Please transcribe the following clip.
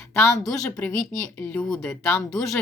Там дуже привітні люди, там дуже